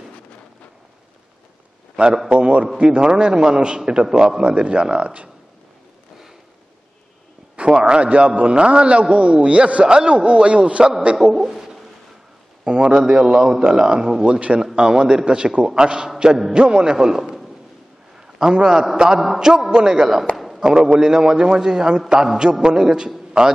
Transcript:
আর ওমর কি ধরনের মানুষ এটা তো আপনাদের জানা আছে। ফাআজাবনা লাহু ইয়াসআলুহু ওয়া ইউসাদ্দিকুহু। ওমর রাদিয়াল্লাহু তাআলা আনহু বলছেন, আমাদের কাছে খুব আশ্চর্য মনে হলো, আমরা তাজ্জব বনে গেলাম। আমরা বলি না মাঝে মাঝে আমি তাজ্জব বনে গেছি। আজ।